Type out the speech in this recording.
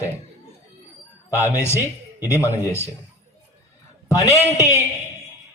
పామేసి ఇది మనం చేసేది. పనేంటి?